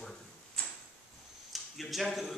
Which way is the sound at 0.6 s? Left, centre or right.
Left.